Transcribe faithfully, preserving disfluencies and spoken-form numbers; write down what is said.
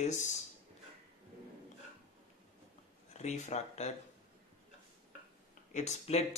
Is refracted. It splits.